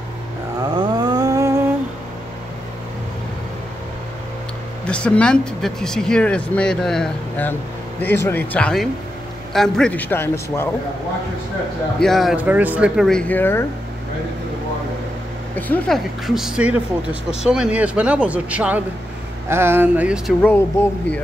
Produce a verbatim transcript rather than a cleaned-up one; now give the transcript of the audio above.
Uh, the cement that you see here is made uh, um, the Israeli time and British time as well. Yeah, watch your steps out. Yeah, it's very slippery here. Right into the water. It looked like a crusader fortress for so many years. When I was a child, and I used to row a boat here.